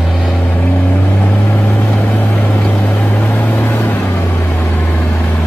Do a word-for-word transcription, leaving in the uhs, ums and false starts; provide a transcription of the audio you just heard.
(no speech)